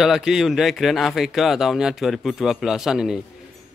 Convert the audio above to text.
Ada lagi Hyundai Grand Avega tahunnya 2012-an ini.